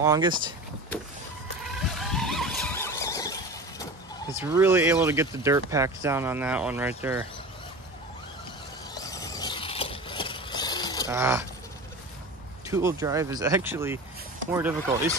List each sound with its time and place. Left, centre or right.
0.0 s speech: centre
1.8 s vehicle: centre
4.4 s speech: centre
9.0 s vehicle: centre
11.1 s speech: centre
12.6 s speech: centre